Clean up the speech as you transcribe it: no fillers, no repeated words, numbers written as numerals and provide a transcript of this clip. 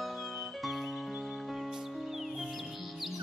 (no speech)